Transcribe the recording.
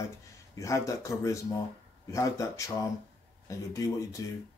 You have that charisma, you have that charm, and you do what you do.